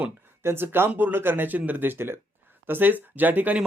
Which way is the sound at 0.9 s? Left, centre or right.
Right.